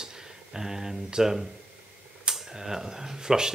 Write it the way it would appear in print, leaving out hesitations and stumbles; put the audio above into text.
and flush